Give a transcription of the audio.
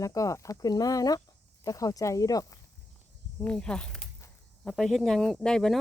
แล้วก็เอาขึ้นมาเนาะก็เข้าใจอยู่ดอก นี่ค่ะ เอาไปเฮ็ดหยังได้บ่เนาะ